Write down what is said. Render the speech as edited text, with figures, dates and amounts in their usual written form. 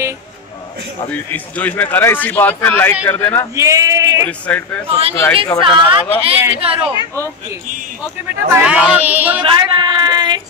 अभी इस जो इसने करा इसी बात पे लाइक कर देना ये और इस साइड पे सब्सक्राइब का बटन आ रहा होगा। करो। ओके ओके बेटा, bye bye.